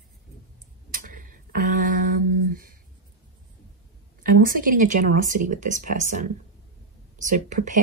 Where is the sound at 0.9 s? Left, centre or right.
Right.